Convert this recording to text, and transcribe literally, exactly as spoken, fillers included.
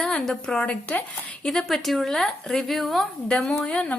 அந்த ப்ராடக்ட்டு. இதை பற்றியுள்ள ரிவ்யூவும் டெமோயும்.